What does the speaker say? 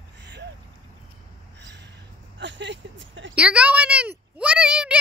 You're going in. What are you